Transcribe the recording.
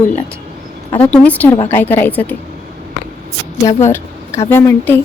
बोललात, आता तुम्हीच ठरवा काय करायचं ते. यावर काव्या म्हणते.